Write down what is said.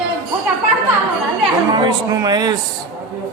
Brahma Vishnu Mahesh.